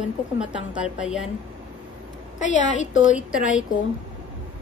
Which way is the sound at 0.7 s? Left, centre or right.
Centre.